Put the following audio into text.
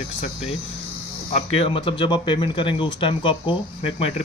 सकते हैं। आपके मतलब जब आप पेमेंट करेंगे उस टाइम को आपको मेक माई ट्रिप।